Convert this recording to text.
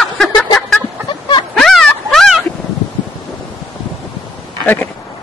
Okay.